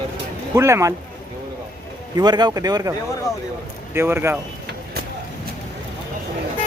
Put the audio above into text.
कुठला आहे माल? हिवरगाव का देवरगाव? देवरगाव.